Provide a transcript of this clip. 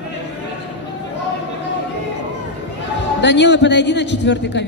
Данила, подойди на четвертый ковер.